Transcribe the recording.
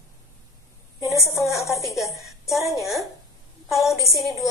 Minus setengah akar 3. Caranya, kalau di sini